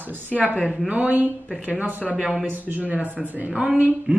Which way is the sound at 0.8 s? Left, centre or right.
Right.